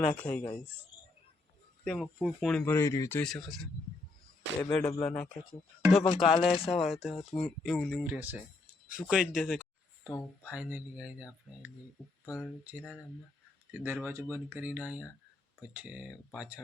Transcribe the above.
નાખ્યા ગાઈસ, તેમાં ફૂલ પાણી ભરાઈ રહ્યું, જોઈ શકો છો. બે બે ડબલા નાખ્યા છે, તો પણ કાલે સવારે તો એવું ને એવું રહેશે, સુકાઈ જ જશે. તો ફાઇનલી ગાઈસ, આપણે જે ઉપર જેના તે દરવાજો બંધ કરીને આવ્યા, પછી પાછળ.